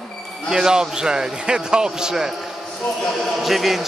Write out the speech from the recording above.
Niedobrze, niedobrze. 9.